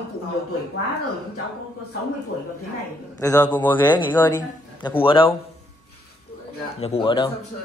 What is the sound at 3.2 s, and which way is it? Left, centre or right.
A man's voice, centre.